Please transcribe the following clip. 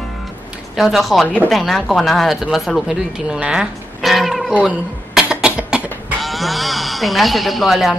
เดี๋ยวจะขอรีบแต่งหน้าก่อนนะคะเดี๋ยวจะมาสรุปให้ดูอีกทีหนึ่งนะทุกคน แต่งหน้าเสร็จเรียบร้อยแล้ว